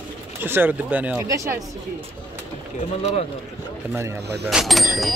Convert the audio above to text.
شو سعر الدبانة يا قديش هاي السكينة؟ 8 ليرات. 8، الله يبارك. ما شاء الله.